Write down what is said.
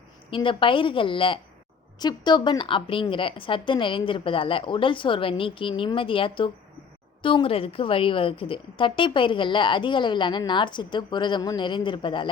இந்த பயிர்களில் ட்ரிப்டோபன் அப்படிங்கிற சத்து நிறைந்திருப்பதால் உடல் சோர்வை நீக்கி நிம்மதியாக தூங்குறதுக்கு வழிவகுக்குது. தட்டை பயிர்களில் அதிக அளவிலான நார்ச்சத்து புரதமும் நிறைந்திருப்பதால்.